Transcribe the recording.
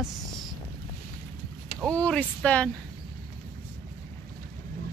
Uri stand.